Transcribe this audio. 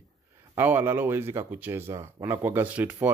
Hao walalo wezi kakucheza, wanakuwaga straightforward.